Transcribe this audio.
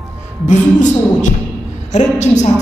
ብዙ ሰዎች ረጅም ሰዓት።